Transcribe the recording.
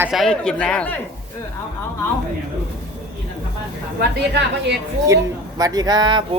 ใช้กินนะ เออเอาเอาเอา สวัสดีค่ะพระเอกฟู กินสวัสดีครับผม